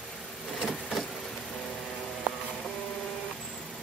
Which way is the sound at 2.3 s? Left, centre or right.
Right.